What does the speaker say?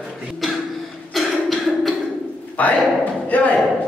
भाइ, ए भाइ।